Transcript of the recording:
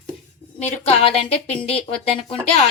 మీరు కావాలంటే పిండి వద్దనుకుంటే.